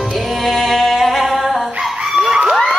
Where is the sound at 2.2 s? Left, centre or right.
Right.